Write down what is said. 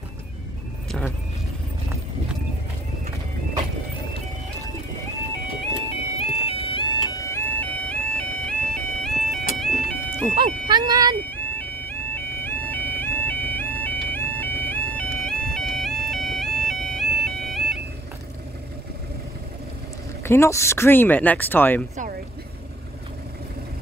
No. Oh, Hangman! Can you not scream it next time? Sorry.